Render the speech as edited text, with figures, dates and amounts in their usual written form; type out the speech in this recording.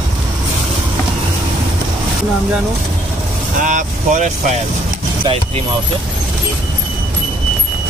નામ જાનું? આ forest fire ice cream આવશે.